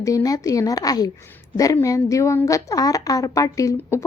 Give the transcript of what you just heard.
देण्यात येणार आहे. दरम्यान दिवंगत आर. आर. पाटील.